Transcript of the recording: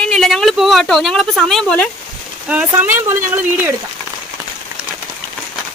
ഇല്ല, ഞങ്ങൾ പോവാട്ടോ. ഞങ്ങളപ്പോ സമയം പോലെ ഞങ്ങൾ വീഡിയോ എടുക്കാം.